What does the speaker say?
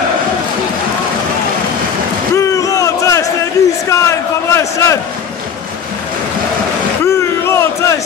Pyrotechnik ist kein Verbrechen! Pyrotechnik!